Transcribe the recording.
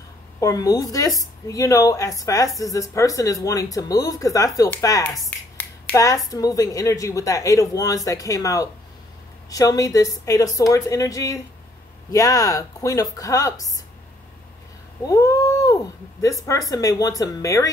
Or move this, you know, as fast as this person is wanting to move, because I feel fast. Fast moving energy with that Eight of Wands that came out. Show me this Eight of Swords energy. Yeah, Queen of Cups. Ooh, this person may want to marry.